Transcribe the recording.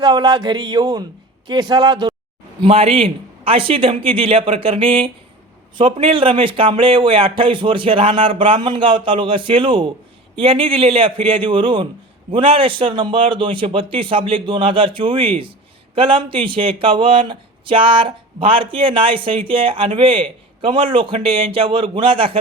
गावला घरी येऊन केसाला धरून मारीन अशी धमकी दिल्याप्रकरणी स्वप्नील रमेश कांबळे, वय 28 वर्षे, राहणार ब्राह्मणगाव, तालुका सेलू यांनी दिलेल्या फिर्यादीवरून गुन्हा रजिस्टर नंबर 232/2024, कलम 351(4) भारतीय न्याय संहिते अन्वये कमल लोखंडे यांच्यावर गुन्हा दाखल.